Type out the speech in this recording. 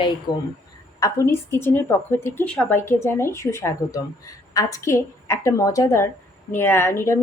আলাইকুম। আপনিস কিচেনের পক্ষ থেকে সবাইকে জানাই সুস্বাগতম। আজকে একটা মজাদার নিরামিষ।